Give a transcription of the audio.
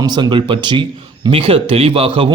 அம்சங்கள் பற்றி மிக தெளிவாகவும்.